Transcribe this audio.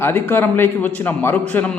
అధికారంలోకి వచ్చిన మరుక్షణం.